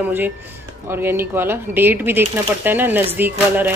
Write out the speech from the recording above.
मुझे ऑर्गेनिक वाला। डेट भी देखना पड़ता है ना, नज़दीक वाला रहे।